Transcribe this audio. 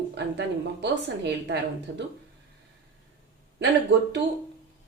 ಅಂತ ನಿಮ್ಮ ಪರ್ಸನ್ ಹೇಳ್ತಾ ಇರುವಂಥದ್ದು. ನನಗೆ ಗೊತ್ತು.